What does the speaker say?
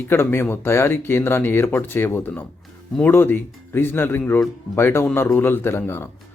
ఇక్కడ మేము తయారీ కేంద్రాన్ని ఏర్పాటు చేయబోతున్నాం. మూడోది regional ring road బయట ఉన్న రూరల్ తెలంగాణ.